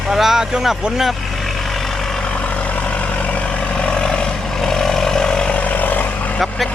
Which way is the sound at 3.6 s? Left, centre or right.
Left.